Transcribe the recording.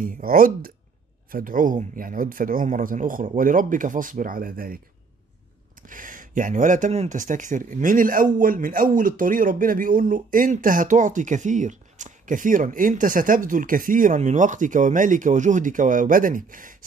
عد فادعوهم، يعني عد فادعوهم مرة أخرى، ولربك فاصبر على ذلك. يعني ولا تمنن تستكثر. من الأول، من أول الطريق ربنا بيقول له أنت هتعطي كثير كثيرا، أنت ستبذل كثيرا من وقتك ومالك وجهدك وبدنك.